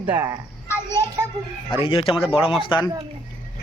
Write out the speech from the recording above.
আর এই যে হচ্ছে আমাদের বড় মস্তান।